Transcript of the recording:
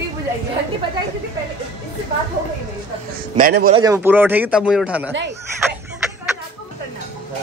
घंटी बजाई थी पहले, इनसे बात हो गई मेरी तब तक। मैंने बोला जब वो पूरा उठेगी तब मुझे उठाना। नहीं, तुमने कल रात को करना।